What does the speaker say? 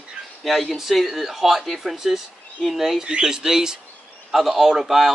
Now you can see that the height differences in these because these are the older bales.